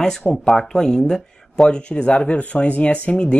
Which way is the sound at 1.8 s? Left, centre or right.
Left.